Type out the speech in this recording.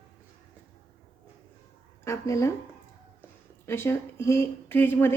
आपल्याला अशा हे फ्रीजमध्ये.